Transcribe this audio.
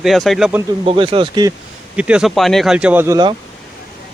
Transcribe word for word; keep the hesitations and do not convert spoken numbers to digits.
तर ह्या साईडला पण तुम्ही बघू शकता की किती असं पाणी आहे खालच्या बाजूला.